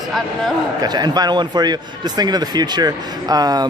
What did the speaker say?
I don't know. Gotcha. And final one for you, just thinking of the future.